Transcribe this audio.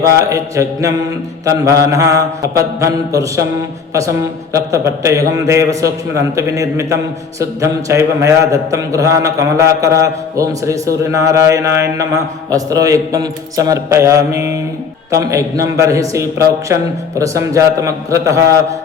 యజ్ఞం తన్వానః అపద్భన్ పురుషం పశుం రక్తపట్టయుగం దేవసూక్ష్మదంతవినిర్మితం శుద్ధం చైవ మయా దత్తం గృహాన కమలాకర. ఓం శ్రీ సూర్యనారాయణాయ నమః. వస్త్రోయుగ్మం సమర్పయామి. తం యజ్ఞం బర్హిషి ప్రోక్షన్ పురుషం జాతమగ్రతః.